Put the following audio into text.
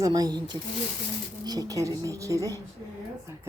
Zaman yenecek şekeri mekeri.